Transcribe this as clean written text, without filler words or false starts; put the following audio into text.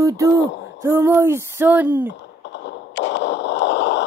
Do to my son?